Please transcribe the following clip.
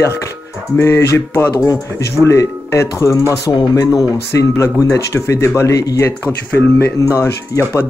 Cercle, mais j'ai pas de rond. Je voulais être maçon, mais non, c'est une blagounette. Je te fais des balayettes quand tu fais le ménage. Y a pas.